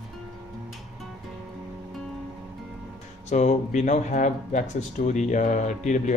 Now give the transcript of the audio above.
So we now have access to the TW.